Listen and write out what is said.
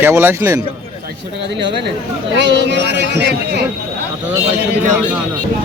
কেবল আসলেন? 400 টাকা দিলে হবে না? 7,400 দিলে হবে না?